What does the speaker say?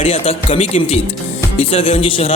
आता कमी किमतीत. इचलकरंजी शहरात.